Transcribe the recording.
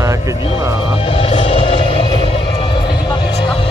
Jak je divná. Babička.